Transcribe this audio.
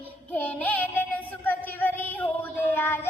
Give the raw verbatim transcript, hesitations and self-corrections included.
घेणे देणे सुखाची वरी होऊ दे आज.